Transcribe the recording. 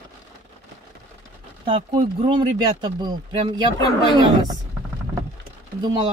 Такой гром, ребята, был. Я прям боялась. Думала,